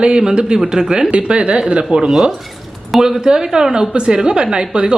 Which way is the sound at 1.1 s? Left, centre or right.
Right.